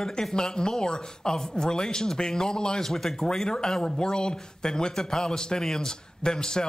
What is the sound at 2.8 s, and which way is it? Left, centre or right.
Speech, centre.